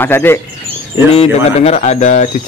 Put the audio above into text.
Mas Ade, ini dengar-dengar ada cuci.